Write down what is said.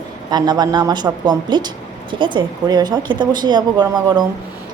রান্নাবান্না আমার সব কমপ্লিট, ঠিক আছে, করে এবার সব খেতে বসে যাবো গরমা গরম।